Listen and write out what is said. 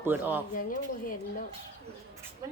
เปิดออก ยังบ่เห็นเนาะ.